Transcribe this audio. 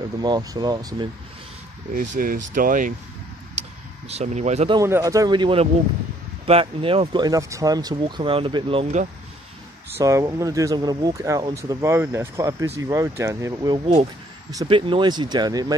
Of the martial arts, I mean, is dying in so many ways. I don't really want to walk back now. I've got enough time to walk around a bit longer. So what I'm going to do is I'm going to walk out onto the road now. It's quite a busy road down here, but we'll walk. It's a bit noisy down here. It may